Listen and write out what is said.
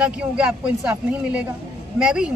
क्यों हो गया, आपको इंसाफ नहीं मिलेगा। मैं भी।